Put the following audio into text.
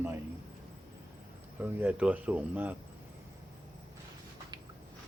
หน่อย ลุงใหญ่ตัวสูงมาก